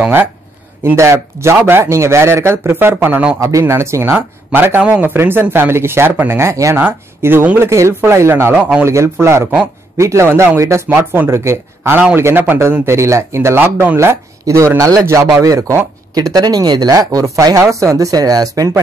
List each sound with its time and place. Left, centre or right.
0.9 s speech: right
16.3 s speech: right